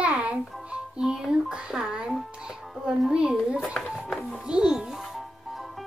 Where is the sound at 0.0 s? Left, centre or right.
Right.